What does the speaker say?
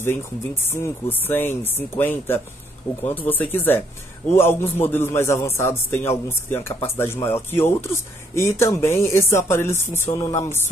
Vem com 25, 100, 50, o quanto você quiser. Alguns modelos mais avançados tem alguns que têm uma capacidade maior que outros, e também esses aparelhos funcionam na sua